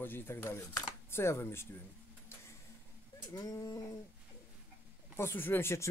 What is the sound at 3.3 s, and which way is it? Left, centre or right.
Speech, left.